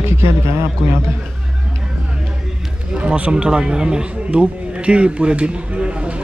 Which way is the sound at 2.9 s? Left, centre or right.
Right.